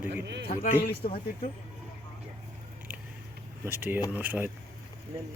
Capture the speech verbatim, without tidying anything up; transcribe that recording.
দিঘির পুকুরটি। মাছটি অলমোস্ট।